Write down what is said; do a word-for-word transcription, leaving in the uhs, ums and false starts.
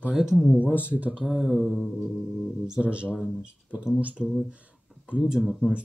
Поэтому у вас и такая заражаемость, потому что вы к людям относитесь.